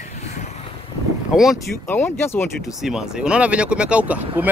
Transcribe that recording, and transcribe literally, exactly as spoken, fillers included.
I want you, I want just want you to see, manze. Unaona venye kumekauka? Kume.